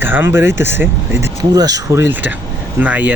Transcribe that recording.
ঘাম বেরোইতেছে, এই পুরা শরীরটা নাই।